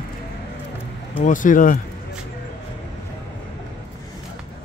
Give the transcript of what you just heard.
Vamos a ir a.